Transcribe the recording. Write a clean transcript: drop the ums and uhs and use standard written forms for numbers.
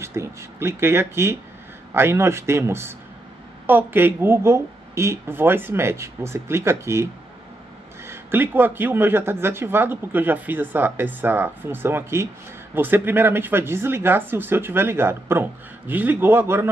Assistente. Cliquei aqui, aí nós temos OK Google e Voice Match. Você clica aqui. Clicou aqui, o meu já está desativado porque eu já fiz essa função aqui. Você primeiramente vai desligar se o seu tiver ligado. Pronto, desligou, agora.